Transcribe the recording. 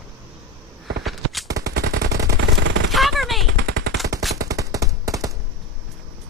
Cover me!